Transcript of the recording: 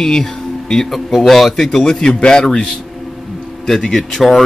Well, I think the lithium batteries that they get charged.